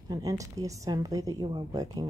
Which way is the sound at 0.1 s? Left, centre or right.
Centre.